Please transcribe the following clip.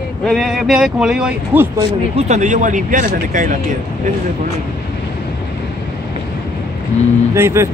Mira, mira, como le digo ahí, justo donde yo voy a limpiar es donde cae la piedra. Ese es el problema. Entonces,